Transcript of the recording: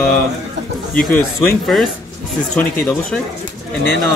You could swing first, this is 20k double strike, and then.